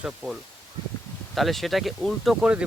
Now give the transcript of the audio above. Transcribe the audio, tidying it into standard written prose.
Pole, তাহলে সেটাকে উল্টো করে দিব।